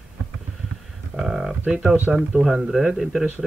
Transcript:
3,200 interest.